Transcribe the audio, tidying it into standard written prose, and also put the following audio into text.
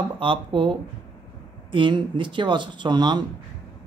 अब आपको इन निश्चयवाचक सर्वनाम।